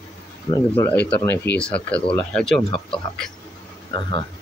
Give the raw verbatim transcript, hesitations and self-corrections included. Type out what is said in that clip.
نقبضوا اي طرنفيس هكذا ولا حاجة ونهبطو هكذا. اها.